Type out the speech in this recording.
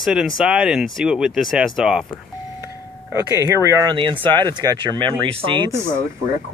Sit inside and see what this has to offer. Okay, here we are on the inside. It's got your memory seats.